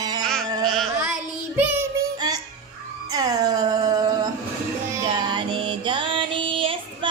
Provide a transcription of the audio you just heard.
Ali baby. Oh. Johnny, Johnny, yes.